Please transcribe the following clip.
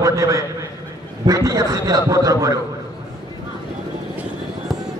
Team BTFC Tilakpur ତରଫରୁ।